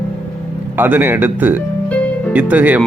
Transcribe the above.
அதனை அடுத்து இத்தகைய